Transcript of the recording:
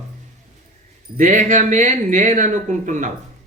దేహమే నేననుకుంటున్నావు.